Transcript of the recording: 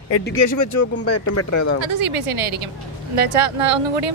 Education വെച്ച് നോക്കുമ്പോൾ ഏറ്റവും ബെറ്റർ ഏതാണ്? അത് CBSE ആയിരിക്കും. എന്താ വെച്ചാൽ ഒന്നും കൂടി.